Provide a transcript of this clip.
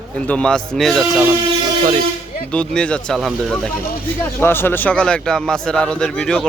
কিন্তু মাছ নিয়ে যাচ্ছে, সরি দুধ নিয়ে যাচ্ছে আলহামদুলিল্লাহ। দেখেন তো আসলে সকালে একটা মাছের আড়তের ভিডিও।